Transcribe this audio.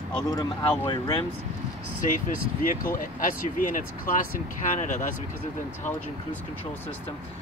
Aluminum alloy rims, safest vehicle SUV in its class in Canada. That's because of the intelligent cruise control system.